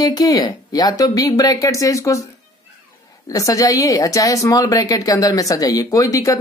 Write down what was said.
एक ही है, या तो बिग ब्रैकेट से इसको सजाइए या चाहे स्मॉल ब्रैकेट के अंदर में सजाइए, कोई दिक्कत।